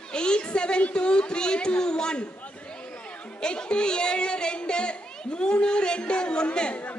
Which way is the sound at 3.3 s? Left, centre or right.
Left.